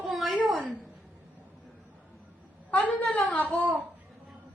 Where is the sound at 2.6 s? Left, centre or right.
Left.